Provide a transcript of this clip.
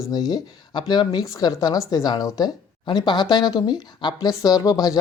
नाही आहे, आपल्याला मिक्स करतानाच ते जाणवतं आहे. आणि पाहताय ना तुम्ही, आपल्या सर्व भाज्या.